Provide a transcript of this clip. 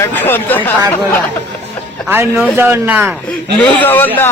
আমি পাগল। আমি নুজাও না। নুজাবর না।